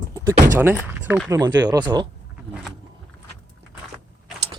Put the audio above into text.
뜯기 전에 트렁크를 먼저 열어서.